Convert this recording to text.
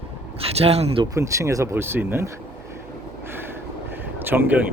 가장 높은 층에서 볼 수 있는 전경입니다.